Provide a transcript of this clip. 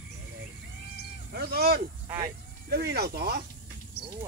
Ano ton? Ay. Lawi law to? Oo.